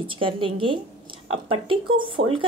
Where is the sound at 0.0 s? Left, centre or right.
Right.